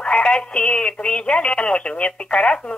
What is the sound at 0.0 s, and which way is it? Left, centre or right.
Speech, left.